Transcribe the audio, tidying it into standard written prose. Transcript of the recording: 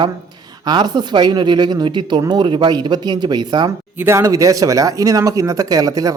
RSS 5-ന് ഒരു കിലോയ്ക്ക് 190 രൂപ 25 പൈസ. ഇതാണ് വിദേശ വില. ഇനി നമുക്ക് ഇന്നത്തെ കേരളത്തിലെ